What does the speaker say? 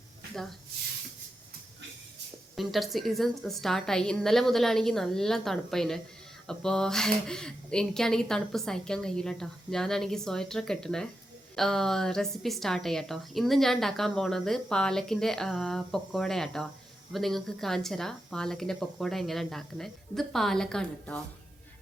ഇതാ winter season സ്റ്റാർട്ടായി. ഇന്നലെ മുതലാണെങ്കിൽ നല്ല തണുപ്പതിന്. അപ്പോൾ എനിക്കാണെങ്കിൽ തണുപ്പ് സഹിക്കാൻ കഴിയില്ല കേട്ടോ. ഞാനാണെങ്കിൽ സ്വെറ്ററൊക്കെ ഇട്ടണേ. റെസിപ്പി സ്റ്റാർട്ട് ചെയ്യാം കേട്ടോ. ഇന്ന് ഞാൻ ഉണ്ടാക്കാൻ പോണത് പാലക്കിന്റെ പൊക്കോടയാട്ടോ. അപ്പോൾ നിങ്ങൾക്ക് കാണിച്ചു തരാം പാലക്കിന്റെ പൊക്കോട എങ്ങനെ ഉണ്ടാക്കണേ. ഇത് പാലക്കാണ് കേട്ടോ.